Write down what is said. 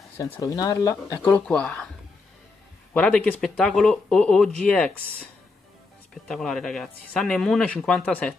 Senza rovinarla. Eccolo qua. Guardate che spettacolo OOGX. Spettacolare, ragazzi. Sun and Moon 57.